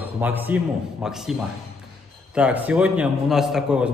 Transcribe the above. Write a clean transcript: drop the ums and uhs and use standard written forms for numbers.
Максима. Так, сегодня у нас такой.